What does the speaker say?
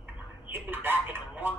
Should be back in the morning.